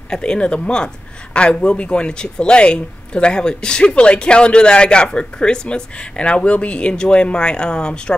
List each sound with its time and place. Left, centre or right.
0.1 s speech: centre